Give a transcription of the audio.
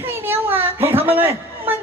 ใช่แล้วอ่ะ มึงทำอะไร มัน